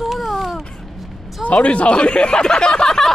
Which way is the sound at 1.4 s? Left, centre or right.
Left.